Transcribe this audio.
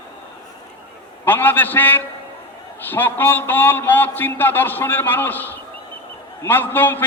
বাংলাদেশের সকল দল, মত, চিন্তা, দর্শনের মানুষ মাজলুম।